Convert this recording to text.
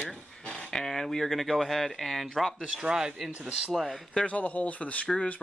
And we are going to go ahead and drop this drive into the sled. There's all the holes for the screws.